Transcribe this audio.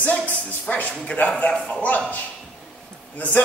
6 is fresh. We could have that for lunch. And the